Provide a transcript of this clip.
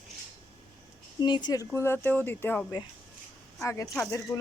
নিচের গুলাতেও দিতে হবে, আগে ছাদেরগুলো।